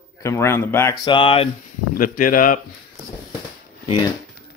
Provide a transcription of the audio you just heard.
Come around the back side, lift it up, and